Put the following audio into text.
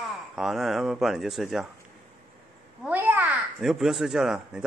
好，那要不然你就睡觉。不要。你又不要睡觉了，你。